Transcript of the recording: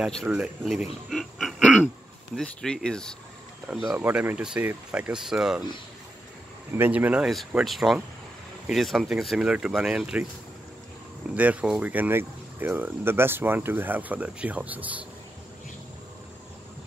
Natural living. This tree is, what I mean to say, Ficus benjamina is quite strong. It is something similar to banyan tree. Therefore, we can make the best one to have for the tree houses.